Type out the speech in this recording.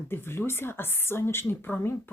Дивлюся, а сонячний промінь.